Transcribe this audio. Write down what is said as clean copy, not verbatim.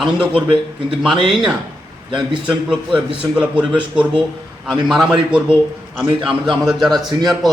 আনন্দ করবে, কিন্তু মানে এই না যে আমি বিশৃঙ্খলা পরিবেশ করব, আমি মারামারি করব, আমাদের যারা সিনিয়র।